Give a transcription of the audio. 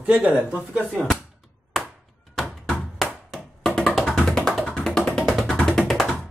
Ok, galera? Então fica assim, ó.